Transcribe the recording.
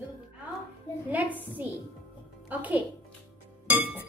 Now, let's see. Okay.